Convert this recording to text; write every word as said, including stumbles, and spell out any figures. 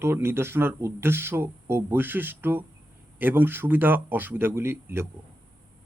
নির্দেশনার উদ্দেশ্য ও বৈশিষ্ট্য এবং সুবিধা অসুবিধাগুলি লেখো।